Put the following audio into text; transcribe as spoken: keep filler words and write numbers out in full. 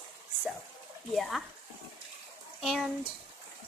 So, yeah. And